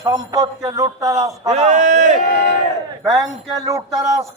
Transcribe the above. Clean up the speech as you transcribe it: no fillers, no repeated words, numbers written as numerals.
সম্পদকে লুটতারাজ করা, ব্যাংকে লুটতারাজ।